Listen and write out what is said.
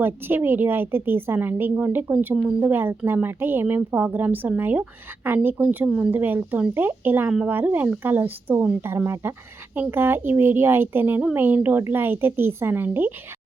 వచ్చి వీడియో అయితే తీసానండి. ఇంకోండి కొంచెం ముందు వెళ్తున్నమాట. ఏమేమి ప్రోగ్రామ్స్ ఉన్నాయో అన్నీ కొంచెం ముందు వెళ్తుంటే ఇలా అమ్మవారు వెనకాల వస్తూ ఉంటారన్నమాట. ఇంకా ఈ వీడియో అయితే నేను మెయిన్ రోడ్లో అయితే తీసానండి.